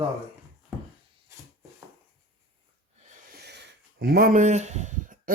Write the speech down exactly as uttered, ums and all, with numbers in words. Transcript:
Dalej. Mamy.